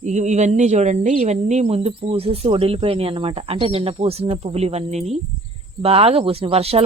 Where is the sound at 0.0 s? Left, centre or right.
Right.